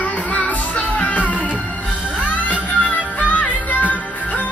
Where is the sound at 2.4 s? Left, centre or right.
Left.